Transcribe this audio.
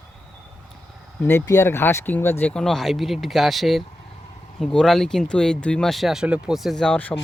Napier ঘাস কিংবা যে কোনো হাইব্রিড ঘাসের গোড়ালি কিন্তু এই 2 মাসে আসলে পচে যাওয়ার।